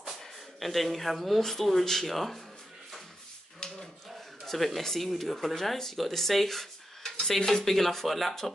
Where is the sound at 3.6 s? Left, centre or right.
Left.